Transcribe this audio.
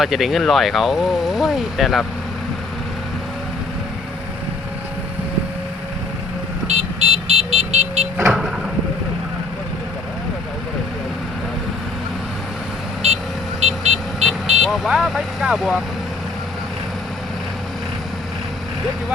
จะได้เงินร้อยเขา โอ้ย แต่ละ บอกว่าไผสิกล้าบอก เดี๋ยวสิว่